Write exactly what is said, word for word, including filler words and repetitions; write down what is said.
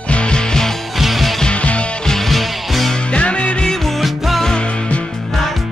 Down at Ewood Park.